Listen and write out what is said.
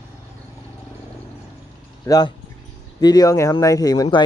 Rồi, video ngày hôm nay thì mình quay.